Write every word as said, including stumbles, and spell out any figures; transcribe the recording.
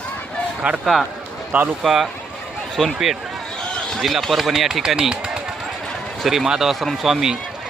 खाडका, तालुका सोनपेठ, जिल्हा परभणी या ठिकाणी श्री माधवाश्रम स्वामी.